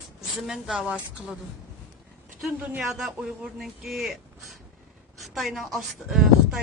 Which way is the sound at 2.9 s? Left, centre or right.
Centre.